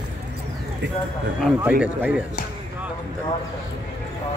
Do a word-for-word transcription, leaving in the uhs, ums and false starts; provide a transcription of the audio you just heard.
আমি বাইরে আছি, বাইরে আছি, চিন্তা নেই।